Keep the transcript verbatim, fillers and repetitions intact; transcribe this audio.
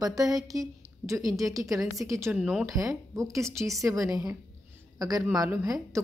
पता है कि जो इंडिया की करेंसी के जो नोट हैं वो किस चीज़ से बने हैं? अगर मालूम है तो।